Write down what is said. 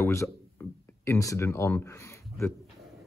Was incident on the